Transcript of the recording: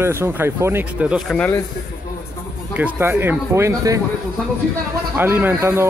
Es un Hifonics de dos canales que está en puente alimentando